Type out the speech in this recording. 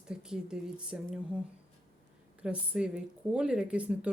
Такий, дивіться, в нього красивий колір, якийсь не то.